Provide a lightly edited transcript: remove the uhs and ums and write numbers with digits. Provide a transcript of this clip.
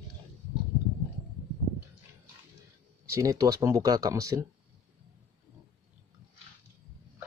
Sini tuas pembuka kap mesin.